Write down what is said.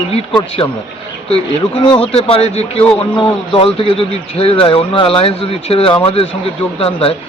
Lead করছি আমরা। তো এরকমও হতে পারে যে কেউ অন্য দল থেকে যদি ছেড়ে দেয়, অন্য অ্যালায়েন্স যদি ছেড়ে দেয়, আমাদের সঙ্গে যোগদান দেয়।